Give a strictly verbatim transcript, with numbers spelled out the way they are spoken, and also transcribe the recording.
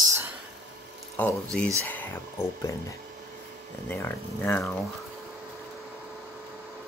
All of these have opened, and they are now.